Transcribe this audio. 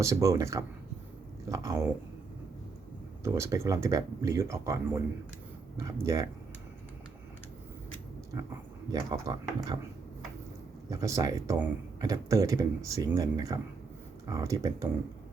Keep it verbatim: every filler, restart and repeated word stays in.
Disposable นะครับ เราเอา ตัว speculum ที่แบบ reuse ออกก่อนหมุน นะครับ แยก แยกออกก่อนนะครับ แล้วก็ใส่ตรงอะแดปเตอร์ที่เป็นสีเงินนะครับ เอาที่เป็นตรง